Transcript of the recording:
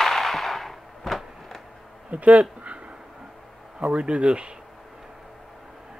That's it. I'll redo this.